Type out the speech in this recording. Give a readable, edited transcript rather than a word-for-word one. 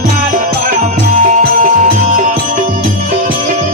Lal Baba.